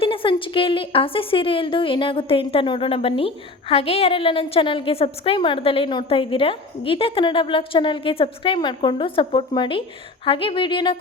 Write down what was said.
ಇವತ್ತಿನ ಸಂಚಿಕೆಯಲ್ಲಿ ಆಸೆ ಸೀರಿಯಲ್ದು ಏನಾಗುತ್ತೆ ಅಂತ ನೋಡೋಣ ಬನ್ನಿ. ಹಾಗೆ ಯಾರೆಲ್ಲ ನನ್ನ ಚಾನಲ್ಗೆ ಸಬ್ಸ್ಕ್ರೈಬ್ ಮಾಡ್ದಲೇ ನೋಡ್ತಾ ಇದ್ದೀರಾ, ಗೀತಾ ಕನ್ನಡ ಬ್ಲಾಗ್ ಚಾನಲ್ಗೆ ಸಬ್ಸ್ಕ್ರೈಬ್ ಮಾಡಿಕೊಂಡು ಸಪೋರ್ಟ್ ಮಾಡಿ. ಹಾಗೆ ವಿಡಿಯೋನ.